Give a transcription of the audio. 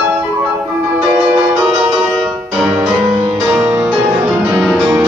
(no speech)